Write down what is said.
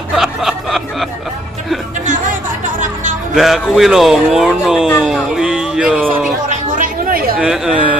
Kenal kok ora kenal. Lah kuwi lho ngono. Iya. Dikorek-korek ngono ya. Heeh.